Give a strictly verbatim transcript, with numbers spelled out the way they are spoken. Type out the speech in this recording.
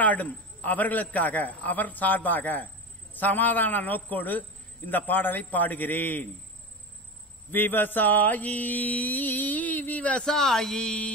போராடும் அவர்களுக்காக, அவர் சார்பாக சமாதான நோக்கோடு இந்த பாடலை பாடுகிறேன். விவசாயி விவசாயி.